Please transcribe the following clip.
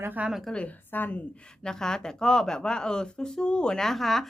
นะคะ มันก็เลยสั้นนะคะ แต่ก็แบบว่าเออสู้ๆนะคะ